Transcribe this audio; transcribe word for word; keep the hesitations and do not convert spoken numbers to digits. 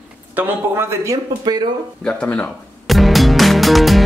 Toma un poco más de tiempo, pero gasta menos agua.